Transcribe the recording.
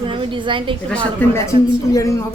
আমি ডিজাইনটা একটু এটার সাথে ম্যাচিং কিন্তু ইয়ারিং হবে।